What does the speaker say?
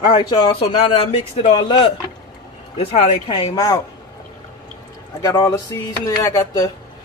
All right, y'all, so now that I mixed it all up, this is how they came out. I got all the seasoning. I got the